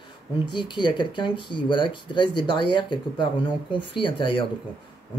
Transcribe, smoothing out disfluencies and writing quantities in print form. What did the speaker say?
On me dit qu'il y a quelqu'un qui, voilà, qui dresse des barrières quelque part. On est en conflit intérieur, donc on